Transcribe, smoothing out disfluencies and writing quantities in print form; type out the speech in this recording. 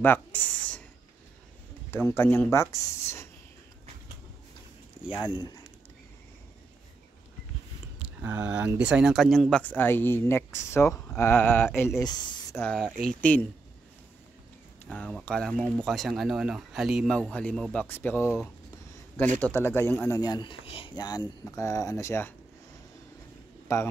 Box. Ito yung kanyang box. Yan. Ang design ng kanyang box ay Nexo LS 18. Akala mo mukha siyang halimaw box, pero ganito talaga yung ano niyan. Yan, naka ano siya. Parang